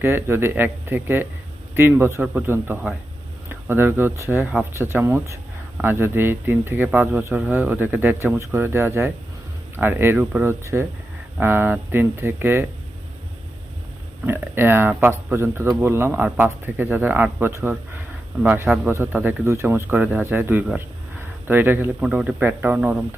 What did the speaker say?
যদি 1 থেকে 3 বছর পর্যন্ত হয় ওদেরকে হচ্ছে হাফ চা চামচ, আর যদি 3 থেকে 5 বছর হয় ওদেরকে 1.5 চামচ করে দেওয়া যায়। আর এর উপরে হচ্ছে 3 থেকে 5 পর্যন্ত তো বললাম, আর 5 থেকে যাদের 8 বছর বা 7 বছর তাদেরকে 2 চামচ করে দেওয়া যায় দুইবার। তো এটা খেলে মোটামুটি পেটটাও নরম।